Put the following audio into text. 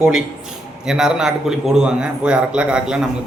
கோழி எந்நேரம் நாட்டுக்கோழி போடுவாங்க. போய் அரை கிலோ கால் கிலோ நம்மளுக்கு.